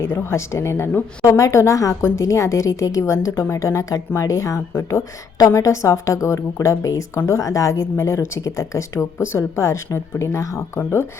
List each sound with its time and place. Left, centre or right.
0.1 s speech: left
1.4 s a woman's voice: left